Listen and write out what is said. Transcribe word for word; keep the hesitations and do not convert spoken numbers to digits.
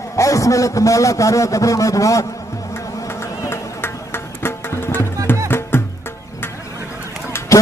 इस वेले कमाला कर रहा गबरू नौजवान।